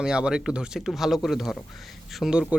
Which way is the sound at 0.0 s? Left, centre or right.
Centre.